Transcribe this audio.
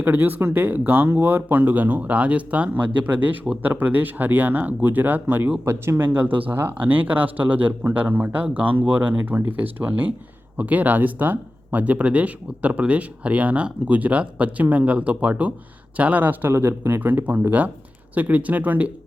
ఇక్కడ చూసుకుంటే గాంగ్వార్ పండుగను రాజస్థాన్, మధ్యప్రదేశ్, ఉత్తరప్రదేశ్, హర్యానా, గుజరాత్ మరియు పశ్చిమ బెంగాల్తో సహా అనేక రాష్ట్రాల్లో జరుపుకుంటారనమాట గాంగ్వార్ అనేటువంటి ఫెస్టివల్ని. ఓకే, రాజస్థాన్, మధ్యప్రదేశ్, ఉత్తరప్రదేశ్, హర్యానా, గుజరాత్, పశ్చిమ బెంగాల్తో పాటు చాలా రాష్ట్రాల్లో జరుపుకునేటువంటి పండుగ. సో ఇక్కడ ఇచ్చినటువంటి